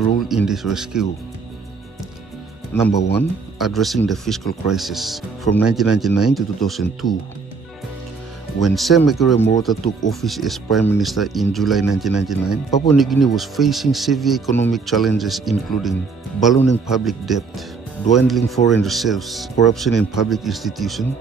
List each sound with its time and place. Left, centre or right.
0.5 s speech: centre
2.9 s speech: left
3.2 s speech: centre
8.5 s speech: centre